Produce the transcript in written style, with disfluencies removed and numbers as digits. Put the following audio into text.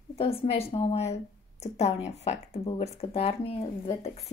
То е смешно, ама е тоталния факт. Българската армия, две такси.